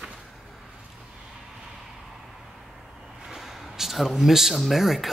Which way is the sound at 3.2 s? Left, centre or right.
Centre.